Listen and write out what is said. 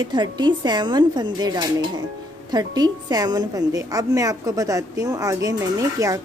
37 फंदे डाले हैं, 37 फंदे। अब मैं आपको बताती हूँ आगे मैंने क्या।